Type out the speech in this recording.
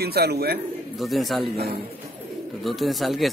3 साल हुए हैं। 2-3 साल हुए हैं। तो 2-3 साल के।